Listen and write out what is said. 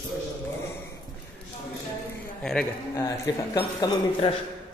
רגע, סליחה, כמה מטראז'?